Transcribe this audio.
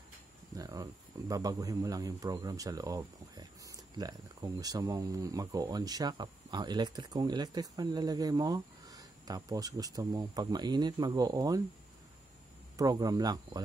Babaguhin mo lang yung program sa loob. Okay. Kung gusto mong mag-on siya, electric, kung electric fan lalagay mo, tapos gusto mong pag mainit mag-on, program lang. Wala.